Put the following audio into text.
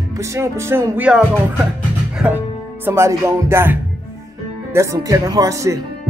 Pashoom, pashoom, we all gonna, somebody gonna die. That's some Kevin Hart shit.